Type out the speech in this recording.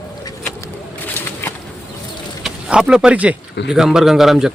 आपलं परिचय? दिगंबर गंगाराम.